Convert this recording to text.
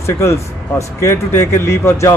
Obstacles or scared to take a leap or jump.